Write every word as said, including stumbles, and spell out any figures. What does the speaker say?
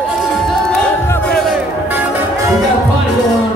We got a party going on.